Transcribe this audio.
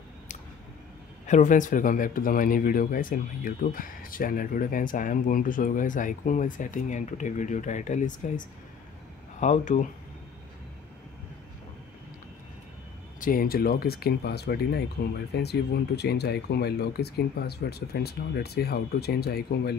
Hello friends, welcome back to the my new video guys in my YouTube channel. Today friends, I am going to show you guys iQOO mobile setting, and today video title is guys how to change lock screen password in iQOO mobile. Friends, you want to change iQOO mobile lock screen password. So friends, now let's see how to change iQOO mobile.